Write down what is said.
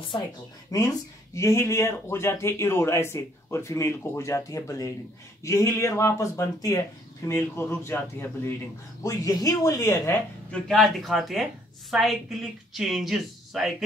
Cycle. Means यही layer हो जाती है इरोड ऐसे और फीमेल को हो जाती है ब्लीडिंग। यही लेयर वापस बनती है, फीमेल को रुक जाती है ब्लीडिंग। वो यही वो लेयर है जो क्या दिखाती है, साइक्लिक चेंजेस।